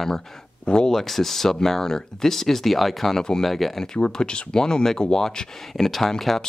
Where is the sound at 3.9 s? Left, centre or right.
Left.